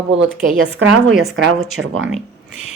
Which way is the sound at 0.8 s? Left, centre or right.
Right.